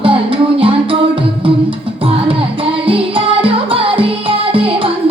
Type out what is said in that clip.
അവനു ഞാൻ കൊടുക്കും. പറകളിലാരും അറിയാതെ.